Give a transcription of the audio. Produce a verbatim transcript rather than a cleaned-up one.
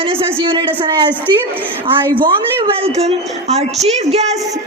N S S Unit S N I S T. I warmly welcome our chief guest.